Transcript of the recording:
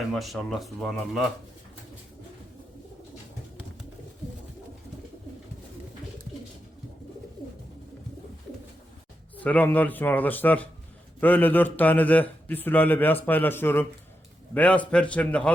Maşallah, subhanallah. Selamünaleyküm arkadaşlar. Böyle 4 tane de bir sülale beyaz paylaşıyorum. Beyaz perçemde.